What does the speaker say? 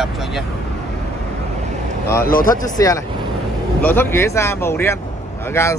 Cho anh em. Đó, nội thất chiếc xe này, nội thất ghế da màu đen, ga.